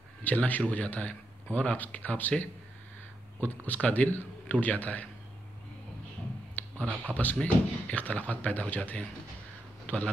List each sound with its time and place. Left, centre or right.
0.2 s a man's voice: left
6.6 s a sound: left
7.1 s speech: right
7.4 s a man's voice: left